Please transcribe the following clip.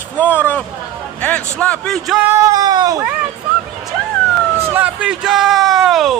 Florida at Sloppy Joe! We're at Sloppy Joe! Sloppy Joe!